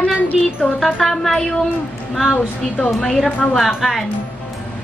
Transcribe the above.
Nandito, tatama yung mouse dito. Mahirap hawakan.